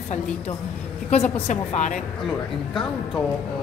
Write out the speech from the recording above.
Fallito. Che cosa possiamo fare? Allora, intanto